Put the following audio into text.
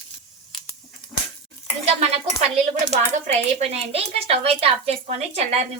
ఇంకా మనకు పల్లీలు కూడా బాగా ఫ్రై అయిపోయినాయండి. ఇంకా స్టవ్ అయితే ఆఫ్ చేసుకొని చల్లారి.